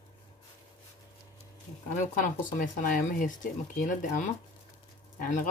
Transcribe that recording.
Anigu kanaan ku sameysanaya, ma haysti makiinadii ama yani.